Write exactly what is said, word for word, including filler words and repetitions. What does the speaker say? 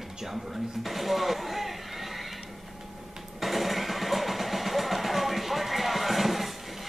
Jump or anything. Whoa.